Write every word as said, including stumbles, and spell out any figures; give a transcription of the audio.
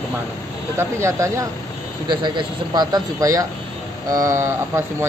Kemana. Tetapi nyatanya sudah saya kasih kesempatan supaya uh, apa semua.